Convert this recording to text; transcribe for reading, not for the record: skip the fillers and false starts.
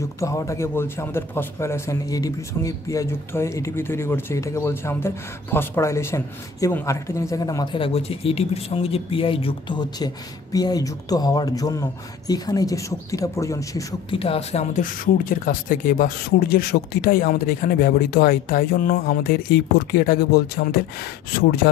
যুক্ত হওয়াটাকে বলছে আমাদের ফসফোরাইলেশন। এডিপির সঙ্গে পিআই যুক্ত হয়ে এটিপি তৈরি করছে, এটাকে বলছে আমাদের ফসফোরাইলেশন। এবং আরেকটা জিনিস এখানে মাথায় রাখবো যে এটিপির সঙ্গে যে পিআই যুক্ত হচ্ছে, পিআই যুক্ত হওয়ার জন্য এখানে যে শক্তিটা প্রয়োজন সেই শক্তিটা আসে আমাদের সূর্যের কাছ থেকে, বা সূর্যের শক্তিটাই আমাদের এখানে ব্যবহৃত হয়। তাই জন্য আমাদের এই প্রক্রিয়াটাকে বলছে আমাদের।